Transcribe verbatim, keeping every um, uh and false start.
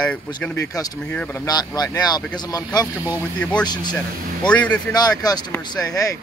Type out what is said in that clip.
I was gonna be a customer here, but I'm not right now because I'm uncomfortable with the abortion center. Or even if you're not a customer, say, hey,